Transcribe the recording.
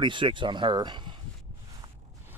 46 on her.